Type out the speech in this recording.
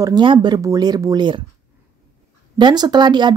Telurnya berbulir-bulir. Dan setelah diaduk